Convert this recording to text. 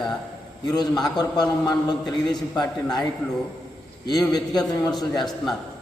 ఈరోజు మాకవరపాలెం మండలం తెలుగుదేశం పార్టీ నాయకులు ఏ వ్యక్తిగత విమర్శలు చేస్తున్నారు.